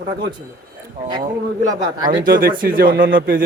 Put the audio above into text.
টাকাও ছিল, এখন ওইগুলা বাদ। আমি তো দেখছি যে অন্যান্য পেজে।